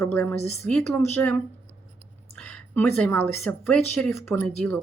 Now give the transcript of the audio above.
Проблеми зі світлом вже. Ми займалися ввечері, в понеділок.